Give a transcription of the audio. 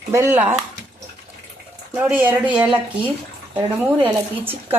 ಬೆಲ್ಲ ನೋಡಿ, 2 ಏಲಕ್ಕಿ, 2-3 ಏಲಕ್ಕಿ, ಚಿಕ್ಕ.